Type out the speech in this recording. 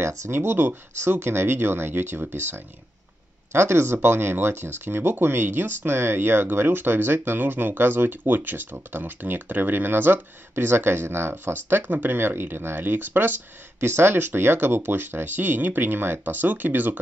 Не буду, ссылки на видео найдете в описании. Адрес заполняем латинскими буквами. Единственное, я говорил, что обязательно нужно указывать отчество, потому что некоторое время назад при заказе на FastTech, например, или на AliExpress писали, что якобы Почта России не принимает посылки без указания.